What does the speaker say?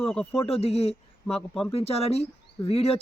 ఒక ఫోటో దిగి మాకు పంపించాలని వీడియో.